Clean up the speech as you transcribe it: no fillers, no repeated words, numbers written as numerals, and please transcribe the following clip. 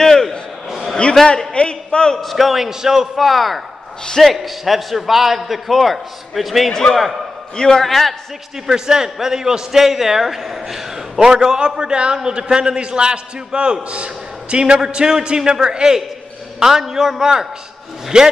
News. You've had 8 boats going so far. 6 have survived the course, which means you are at 60%. Whether you will stay there or go up or down will depend on these last 2 boats. Team number 2 and team number 8, on your marks. Get